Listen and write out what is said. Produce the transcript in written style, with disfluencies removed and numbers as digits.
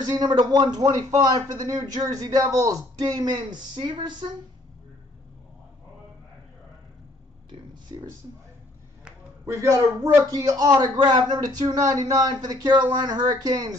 Number to 125 for the New Jersey Devils, Damon Severson. Damon Severson. We've got a rookie autograph, number to 299 for the Carolina Hurricanes,